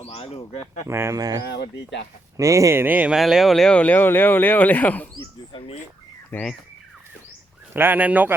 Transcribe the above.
หมาลูกนะ มามา สวัสดีจ้ะ นี่นี่มาเร็วเร็วเร็วเร็วเร็วเร็ว นกจิบอยู่ทางนี้ ไหนแล้วอันนั้นนก